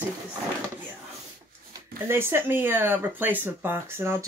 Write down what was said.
Yeah. And they sent me a replacement box, and I'll